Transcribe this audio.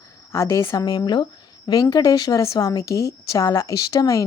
అదే సమయంలో వెంకటేశ్వర స్వామికి చాలా ఇష్టమైన.